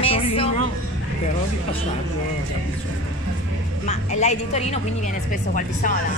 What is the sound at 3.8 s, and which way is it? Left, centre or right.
Speech, left.